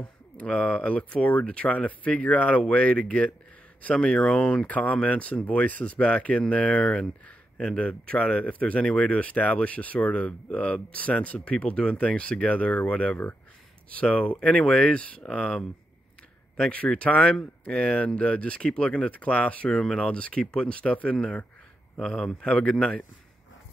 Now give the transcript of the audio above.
I look forward to trying to figure out a way to get some of your own comments and voices back in there, and to try to, if there's any way to establish a sort of sense of people doing things together or whatever. So anyways, thanks for your time, and just keep looking at the classroom, and I'll just keep putting stuff in there. Have a good night.